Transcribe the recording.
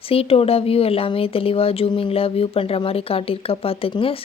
சீட்டோட view எல்லாமே தெளிவாக ஜூமிங்கில் view பண்ணுற மாதிரி காட்டியிருக்க, பார்த்துக்குங்க.